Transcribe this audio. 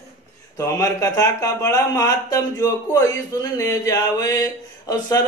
तो अमर कथा का बड़ा महात्म जो कोई सुनने जावे, और।